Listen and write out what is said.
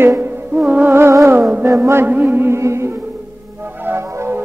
ओ वे माही।